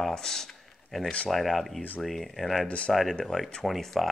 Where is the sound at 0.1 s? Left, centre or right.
Centre.